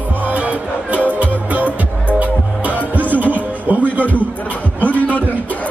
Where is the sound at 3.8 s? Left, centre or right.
Left.